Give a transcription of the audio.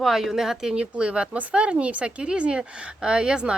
Негативні впливи атмосферні і всякі різні. Я знаю.